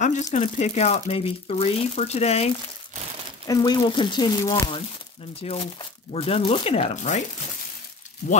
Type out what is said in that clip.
I'm just going to pick out maybe 3 for today, and we will continue on until we're done looking at them, right?